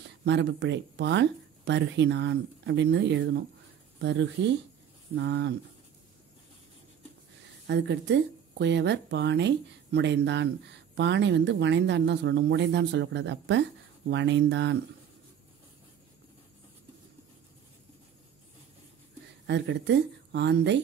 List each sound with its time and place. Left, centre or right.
0.2 s speech: right
7.6 s speech: right
19.4 s speech: right